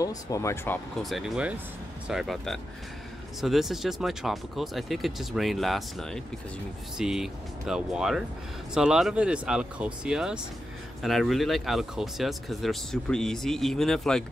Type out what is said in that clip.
Well, my tropicals anyways. Sorry about that. So this is just my tropicals. I think it just rained last night because you can see the water. So a lot of it is Alocasias, and I really like Alocasias because they're super easy. Even if like